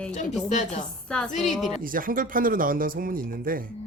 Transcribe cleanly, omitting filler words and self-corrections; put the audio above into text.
좀 너무 비싸죠? 비싸서. 3D라. 이제 한글판으로 나온다는 소문이 있는데.